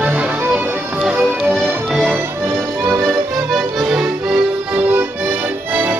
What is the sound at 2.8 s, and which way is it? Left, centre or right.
Music, right.